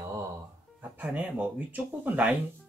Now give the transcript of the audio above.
앞판에 뭐 위쪽 부분 라인.